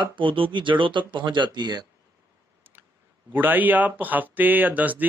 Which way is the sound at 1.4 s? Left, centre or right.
Right.